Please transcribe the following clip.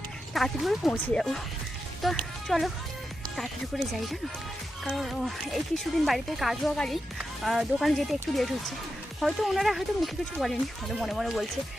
তাড়াতাড়ি করে পৌঁছে যাবো। তো চলো তাড়াতাড়ি করে যাই জানো, কারণ এই কিছুদিন বাড়িতে কাজ হওয়াকালীন দোকানে যেতে একটু লেট হচ্ছে। হয়তো ওনারা হয়তো মুখে কিছু বলেনি, হয়তো মনে মনে বলছে।